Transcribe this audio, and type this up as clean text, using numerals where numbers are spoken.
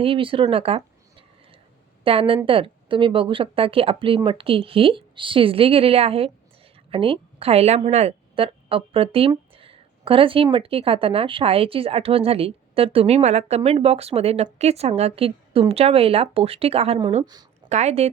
विसरू नका. त्यानंतर तुम्ही बघू शकता की आपली मटकी ही शिजली गेलेली आहे आणि खायला म्हणाल तर अप्रतिम. खरंच ही मटकी खाताना शाळेचीच आठवण झाली. तर तुम्ही मला कमेंट बॉक्समध्ये नक्कीच सांगा की तुमच्या वेळेला पौष्टिक आहार म्हणून काय देत.